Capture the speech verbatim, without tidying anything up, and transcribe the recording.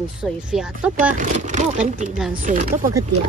Sawi fiah tawp a maw kan tih dan sawi tawp a ka tia.